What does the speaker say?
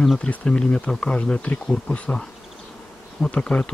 На 300 мм каждая, три корпуса. Вот такая.